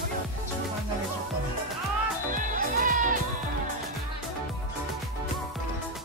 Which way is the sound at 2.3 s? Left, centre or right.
Right.